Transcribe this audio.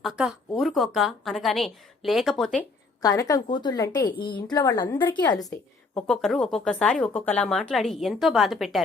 అక్క ఊరుకోక్క అనగానే, లేకపోతే కనకం కూతుళ్ళంటే ఈ ఇంట్లో వాళ్ళందరికీ అలుసే. ఒక్కొక్కరు ఒక్కొక్కసారి ఒక్కొక్కలా మాట్లాడి ఎంతో బాధ పెట్టారు.